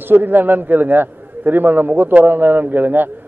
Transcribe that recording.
ஈஸ்வரின்னா என்னன்னு கேளுங்க தெரியுமா? முகத்தோரம் என்னன்னு கேளுங்க.